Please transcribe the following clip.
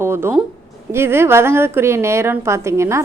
போதும். இது வதங்கிறதுக்குரிய நேரம்னு பார்த்தீங்கன்னா